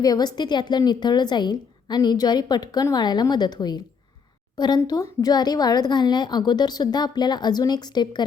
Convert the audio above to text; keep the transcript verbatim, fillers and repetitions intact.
व्यवस्थित यातलं निथळलं जाईल आणि ज्वारी पटकन वाळायला मदत होईल. परंतु ज्वारी वाळत घालण्या अगोदरसुद्धा आपल्याला अजून एक स्टेप करायची.